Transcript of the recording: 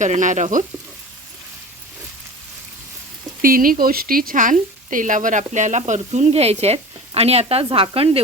करणार आहोत. तिन्ही गोष्टी छान तेलावर आपल्याला परतून घ्यायच्या आहेत आणि आता झाकण देऊ.